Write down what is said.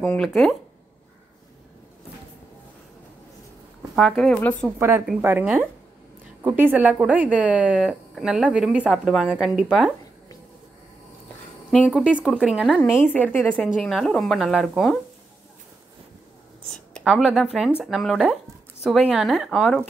உங்களுக்கு பார்க்கவே எவ்வளோ சூப்பராக இருக்குன்னு பாருங்கள். குட்டீஸ் எல்லாம் கூட இது நல்லா விரும்பி சாப்பிடுவாங்க கண்டிப்பாக. நீங்கள் குட்டீஸ் கொடுக்குறீங்கன்னா நெய் சேர்த்து இதை செஞ்சீங்கனாலும் ரொம்ப நல்லாயிருக்கும். அவ்வளோதான் ஃப்ரெண்ட்ஸ், நம்மளோட சுவையான ஆரோக்கிய.